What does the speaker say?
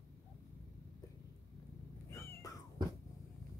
(no speech)